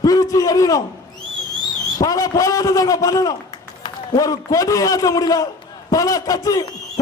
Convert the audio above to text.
பிரிச்சு எறியணும். பல போராட்டத்தை பண்ணணும். ஒரு கொடி ஏற்ற முடியல. பல கட்சி.